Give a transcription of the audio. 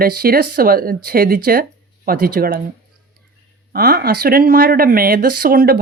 ശിരസ് ഛേദിച്ച് വധിച്ചു കളഞ്ഞു. ആ അസുരന്മാരുടെ മേധസ് കൊണ്ട്.